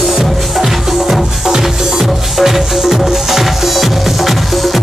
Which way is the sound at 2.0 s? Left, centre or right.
Centre.